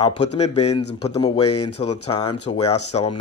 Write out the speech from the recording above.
I'll put them in bins and put them away until the time to where I sell them.